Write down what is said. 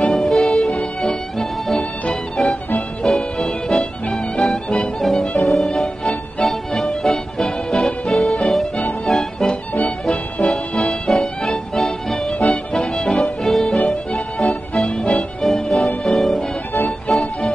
(no speech)